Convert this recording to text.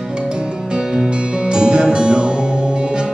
To never know.